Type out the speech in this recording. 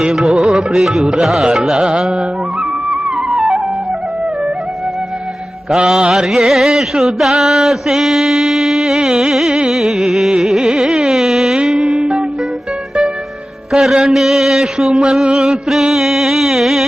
ఓ ప్రియురాలా. కార్యేషు దాసీ కరణేషు మంత్రి.